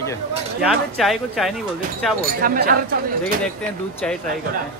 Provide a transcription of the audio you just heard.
यहाँ पे चाय को चाय नहीं बोलते, चा बोलते हैं। देखिए देखते हैं दूध चाय ट्राई करते हैं।